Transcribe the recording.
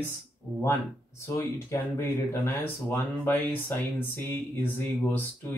1. So it can be written as 1 by sin C is equals to